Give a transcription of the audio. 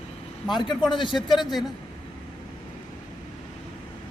Market कोणाचं? शेतकऱ्यांचं आहे ना.